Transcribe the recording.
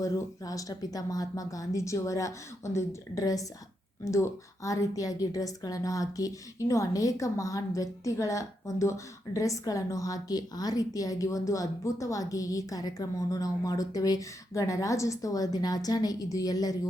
ರಾಷ್ಟ್ರಪಿತ ಮಹಾತ್ಮ ಗಾಂಧೀಜಿಯವರ ಒಂದು ಡ್ರೆಸ್ ಒಂದು ಆ ರೀತಿಯಾಗಿ ಡ್ರೆಸ್ಗಳನ್ನು ಹಾಕಿ, ಇನ್ನು ಅನೇಕ ಮಹಾನ್ ವ್ಯಕ್ತಿಗಳ ಒಂದು ಡ್ರೆಸ್ಗಳನ್ನು ಹಾಕಿ ಆ ರೀತಿಯಾಗಿ ಒಂದು ಅದ್ಭುತವಾಗಿ ಈ ಕಾರ್ಯಕ್ರಮವನ್ನು ನಾವು ಮಾಡುತ್ತೇವೆ. ಗಣರಾಜ್ಯೋತ್ಸವ ದಿನಾಚರಣೆ ಇದು ಎಲ್ಲರಿಗೂ.